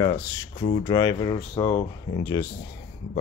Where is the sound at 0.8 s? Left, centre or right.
Centre.